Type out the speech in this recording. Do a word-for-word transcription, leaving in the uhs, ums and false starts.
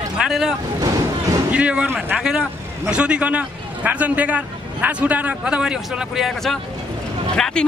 मारेर गृहघरमा राखेर नसोधिकन गार्जन बेकार लास उठाएर गोदावरी हस्पिटलमा पुर्याएको छ। राति।